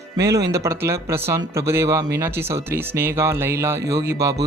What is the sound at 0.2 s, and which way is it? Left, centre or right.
Speech, centre.